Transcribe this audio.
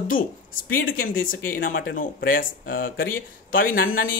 વધુ સ્પીડ કેમ થઈ શકે એના માટેનો પ્રયાસ કરીએ. તો આવી નાની નાની.